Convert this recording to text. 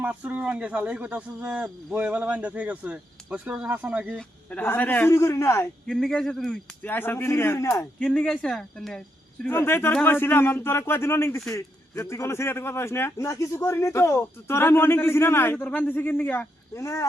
মাছ চুরি করান গেছে, এই কইতাছে যে বয়ে বেলা বান্ধা থেকে গেছে। বস করে হাসা নাকি? এটা হাসাই রে। চুরি করি নাই। কিন্নি গেছে তুই? তুই আইসা কিনি চুরি করি নাই। কিন্নি গেছে তাহলে চুরি? কোন দেই তোরে কইছিলাম আমি, তোরে কয়দিন অনেক দিছি যে তুই কোনো সিরিয়াতে কথা হইস না। না, কিছু করিনি তো। তোর আমি অনেক দিছি না নাই? তোর বান্ধিছে কিন্নি গা? এনে।